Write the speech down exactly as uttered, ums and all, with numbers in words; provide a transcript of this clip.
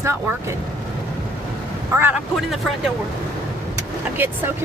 Not working. All right, I'm going in the front door. I'm getting soaking.